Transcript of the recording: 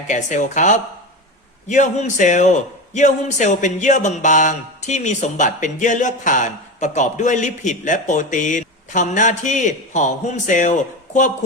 แก่เซลล์ครับ เยื่อหุ้มเซลล์ เยื่อหุ้มเซลล์เป็นเยื่อบางๆ ที่มีสมบัติเป็นเยื่อเลือกผ่าน ประกอบด้วยลิพิดและโปรตีนทำหน้าที่ห่อหุ้มเซลล์ ควบคุม